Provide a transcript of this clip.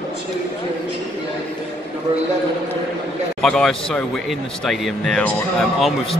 Hi guys, so we're in the stadium now. I'm with